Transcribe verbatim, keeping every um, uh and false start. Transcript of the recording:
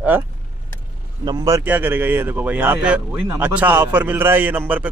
Number क्या करेगा ये देखो भाई, यहाँ पे यार, वही नंबर तो अच्छा ऑफर मिल रहा है, ये नंबर पे।